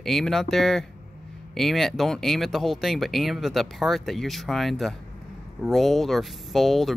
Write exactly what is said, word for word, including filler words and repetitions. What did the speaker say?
Aim it out there. Aim it, don't aim at the whole thing, but aim at the part that you're trying to roll or fold or